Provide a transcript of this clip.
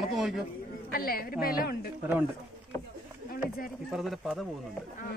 അല്ലേ, ഒരു ബലമുണ്ട്. ബലമുണ്ട്. ഈ പറഞ്ഞ പത പോകുന്നുണ്ട്.